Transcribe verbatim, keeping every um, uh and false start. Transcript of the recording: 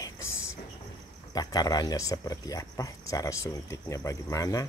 X. Takarannya seperti apa, cara suntiknya bagaimana.